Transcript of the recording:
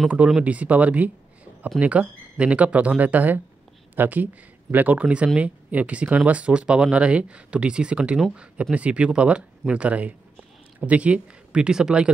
Controller में DC power भी अपने का देने का प्रावधान रहता है, ताकि ब्लैकआउट कंडीशन में या किसी कारणवश सोर्स पावर ना रहे तो डीसी से कंटिन्यू अपने सीपीयू को पावर मिलता रहे। अब देखिए, पीटी सप्लाई।